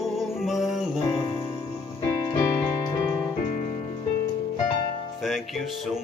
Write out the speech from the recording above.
My love. Thank you so